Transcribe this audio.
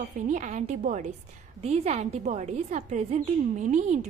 Of any antibodies. These antibodies are present in many.